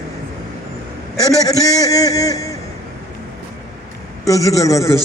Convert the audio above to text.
Emekli, özür dilerim arkadaşlar.